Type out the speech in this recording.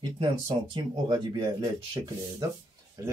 2 سنتيم، وغادي بها على هذا الشكل هذا.